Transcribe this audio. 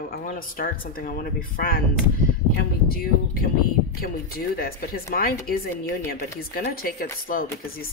I want to start something. I want to be friends. Can we do this? But his mind is in union, but he's going to take it slow because he's